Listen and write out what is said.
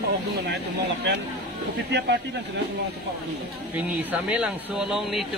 Okdun nangtum along lapen kopipi aparty pen nangtum along chepa-okdun? Pini Samelangso along nelitum.